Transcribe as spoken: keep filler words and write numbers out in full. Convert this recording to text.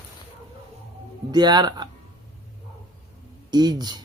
There is.